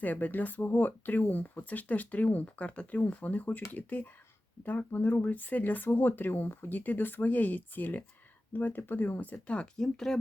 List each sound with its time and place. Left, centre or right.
0.0 s speech: left
9.7 s speech: centre